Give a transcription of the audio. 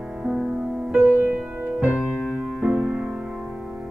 (no speech)